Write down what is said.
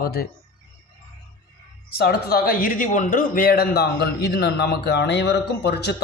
So அடுத்ததாக இறுதி ஒன்று வேடந்தாங்கல். இது நமக்கு அனைவருக்கும் பரிச்சயத்த.